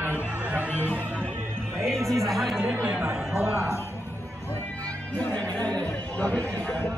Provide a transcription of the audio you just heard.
วันนี้ แต่ AEC สาย5จะได้เปลี่ยนใหม่เพราะว่า เรื่องแข่งไม่ได้เลยเราไม่แข่งขัน.